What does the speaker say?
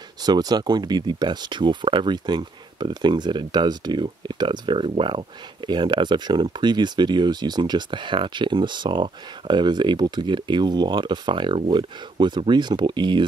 So it's not going to be the best tool for everything, but the things that it does do, it does very well. And as I've shown in previous videos, using just the hatchet and the saw, I was able to get a lot of firewood with reasonable ease.